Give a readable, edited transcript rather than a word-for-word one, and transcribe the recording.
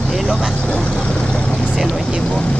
Él lo bajó y se lo llevó.